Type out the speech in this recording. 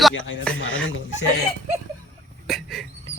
ഞാൻ അതിനകത്ത് മറന്നെന്ന് തോന്നി.